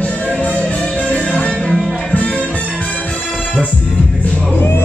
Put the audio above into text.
Let's see if you can follow.